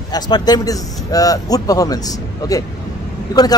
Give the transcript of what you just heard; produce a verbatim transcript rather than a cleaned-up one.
As per them, it is uh, good performance. Okay, you can come.